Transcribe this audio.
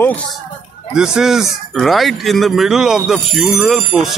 Folks, this is right in the middle of the funeral procession.